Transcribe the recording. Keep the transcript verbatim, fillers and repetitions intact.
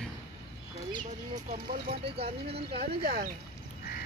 गरीब आदमी को कंबल बांटे गांधी मैदान काहे नहीं जाए?